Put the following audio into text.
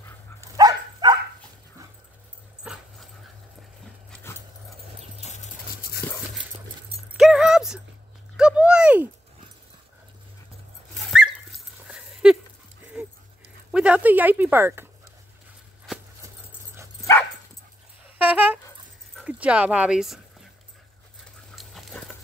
Get her, Hobbs! Good boy! Without the yipey bark. Good job, Hobbies.